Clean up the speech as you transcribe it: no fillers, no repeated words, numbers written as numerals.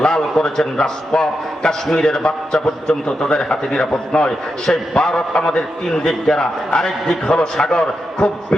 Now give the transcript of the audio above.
লাল করেছেন রাজপথ। কাশ্মীরের বাচ্চা পর্যন্ত তাদের হাতে নিরাপদ নয়। সেই ভারত আমাদের তিন দিক ঘেরা, আরেক দিক হলো সাগর। খুব।